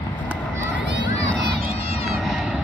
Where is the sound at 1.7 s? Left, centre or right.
Left.